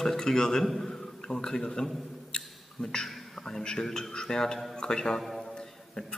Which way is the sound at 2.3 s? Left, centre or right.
Centre.